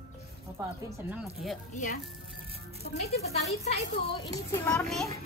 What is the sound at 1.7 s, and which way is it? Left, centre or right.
Speech, left.